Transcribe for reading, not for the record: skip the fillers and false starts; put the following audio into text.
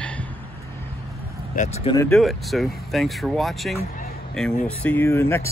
That's gonna do it. So thanks for watching, and we'll see you next